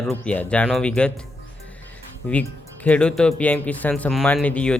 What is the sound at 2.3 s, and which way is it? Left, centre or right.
Speech, centre.